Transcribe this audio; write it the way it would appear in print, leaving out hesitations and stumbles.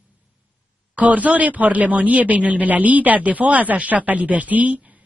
کارزار پارلمانی بین المللی در دفاع از اشرف و لیبرتی.